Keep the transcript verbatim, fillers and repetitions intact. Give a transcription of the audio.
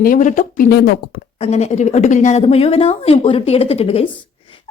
പിന്നെയും ഉരുട്ടും, പിന്നെയും നോക്കും. അങ്ങനെ ഒരു ഒടുവിൽ ഞാനത് മുഴുവനായും ഉരുട്ടിയെടുത്തിട്ടുണ്ട് ഗൈസ്.